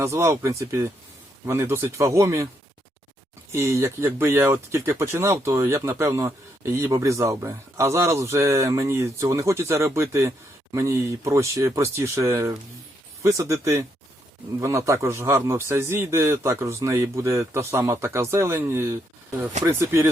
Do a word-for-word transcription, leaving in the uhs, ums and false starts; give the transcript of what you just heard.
Назвав, в принципі, вони досить вагомі. І як, якби я от тільки починав, то я б, напевно, її б обрізав би. А зараз вже мені цього не хочеться робити, мені проще, простіше висадити. Вона також гарно вся зійде, також з неї буде та сама така зелень. В принципі,